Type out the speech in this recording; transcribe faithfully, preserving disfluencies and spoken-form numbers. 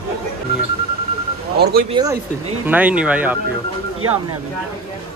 नहीं है। और कोई पिएगा इससे? नहीं नहीं भाई, आप पियो। पिया हमने अभी।